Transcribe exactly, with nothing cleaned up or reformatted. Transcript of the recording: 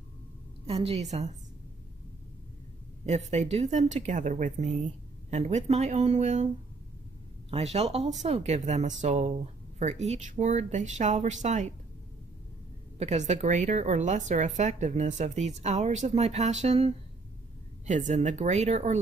And Jesus, if they do them together with me, and with my own will, I shall also give them a soul for each word they shall recite, because the greater or lesser effectiveness of these hours of my passion is in the greater or